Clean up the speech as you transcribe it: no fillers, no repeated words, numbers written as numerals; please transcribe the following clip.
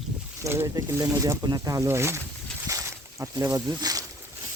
केळव्याच्या किल्ल्यामध्ये आपण आता आलो आहे आतल्या बाजूस.